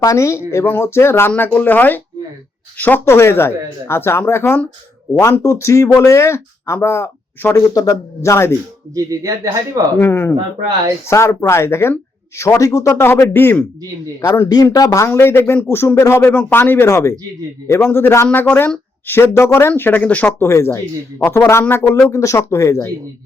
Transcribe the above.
পানি এবং হচ্ছে রান্না করলে হয় শক্ত হয়ে যায়। আচ্ছা, আমরা এখন 1 2 3 বলে আমরা সঠিক উত্তরটা জানাই দিই। জি জি, দেখাই দিব। সারপ্রাইজ। সারপ্রাইজ। দেখেন, সঠিক উত্তরটা হবে ডিম। ডিম, ডিম। কারণ ডিমটা ভাঙলেই দেখবেন কুসুম বের হবে এবং পানি বের হবে। জি জি জি। এবং যদি রান্না করেন, সেদ্ধ করেন, সেটা কিন্তু শক্ত হয়ে যায়। জি জি জি। অথবা রান্না করলেও কিন্তু শক্ত হয়ে যায়। জি জি।